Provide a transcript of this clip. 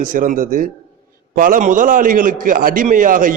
சிறந்தது. பல முதலாளிகளுக்கு அடிமையாக.